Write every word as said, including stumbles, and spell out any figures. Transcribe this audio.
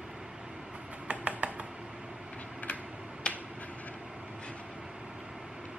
(no speech)